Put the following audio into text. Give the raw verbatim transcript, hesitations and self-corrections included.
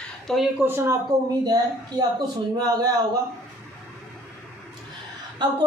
तो ये क्वेश्चन आपको उम्मीद है कि आपको समझ में आ गया होगा। अब।